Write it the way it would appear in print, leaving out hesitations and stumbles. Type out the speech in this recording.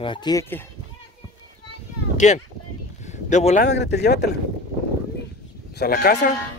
Aquí, aquí. ¿Quién? De volada, Gretel, llévatela. Pues a la casa.